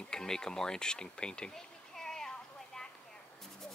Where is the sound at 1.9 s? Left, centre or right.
Centre.